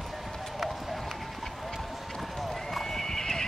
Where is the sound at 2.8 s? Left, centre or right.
Centre.